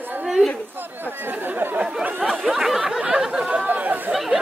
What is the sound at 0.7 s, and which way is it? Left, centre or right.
Speech, right.